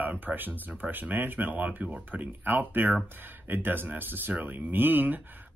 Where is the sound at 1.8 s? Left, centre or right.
Right.